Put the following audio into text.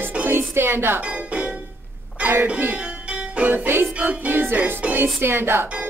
Please stand up? I repeat, will the Facebook users please stand up?